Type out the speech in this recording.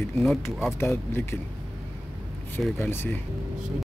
Not to after leaking. So you can see. So.